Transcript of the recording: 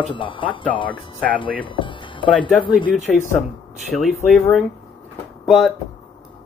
Of the hot dogs, sadly. But I definitely do chase some chili flavoring. But